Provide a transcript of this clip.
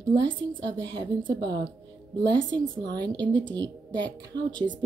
Blessings of the heavens above, blessings lying in the deep that couches